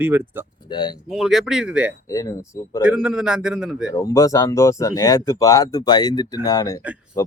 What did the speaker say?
முடிவு எடுத்துட்டோம். உங்களுக்கு எப்படி இருக்குது? ஏனுங்க சூப்பரா. திருந்தினது, நான் திருந்தினது. ரொம்ப சந்தோஷம். நேத்து பார்த்து பயந்துட்டு நானு. இப்ப.